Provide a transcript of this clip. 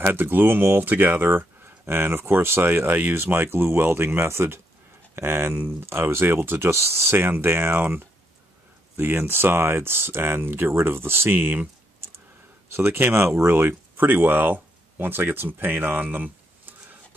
I had to glue them all together, and of course I used my glue welding method, and I was able to just sand down the insides and get rid of the seam. So they came out really pretty well once I get some paint on them.